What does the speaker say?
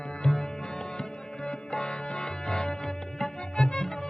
(no speech)